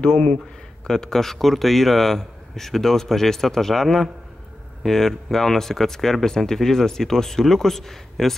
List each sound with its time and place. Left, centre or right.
0.0 s speech: left